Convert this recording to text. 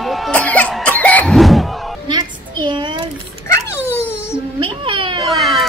Next is honey. Milk.